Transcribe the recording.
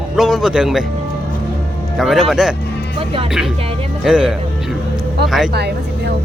ลมมันบ่ถึงไหมจำไว้เด้อบัดเด้อ ก็จอดหายใจได้มัน เออ พอไปมันสิแผ่ว